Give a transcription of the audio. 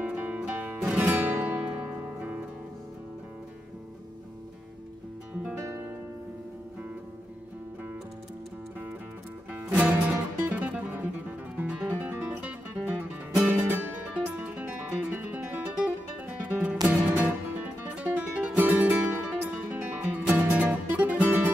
(no speech)